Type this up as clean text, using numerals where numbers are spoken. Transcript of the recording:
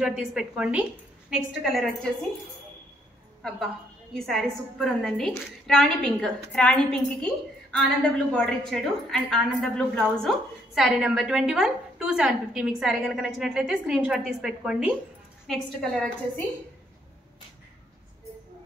తీసి పెట్టుకోండి. Next colour వచ్చేసి, అబ్బా ఈ శారీ సూపర్ ఉందండి. రాణి పింక్. రాణి పింక్కి ఆనంద బ్లూ బార్డర్ ఇచ్చాడు అండ్ ఆనంద blue blouse. Sari number 21, 2750. మీకు శారీ కనుక నచ్చినట్లయితే స్క్రీన్ షాట్ తీసి పెట్టుకోండి. నెక్స్ట్ కలర్ వచ్చేసి